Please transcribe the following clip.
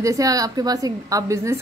जैसे आपके पास एक आप बिजनेस।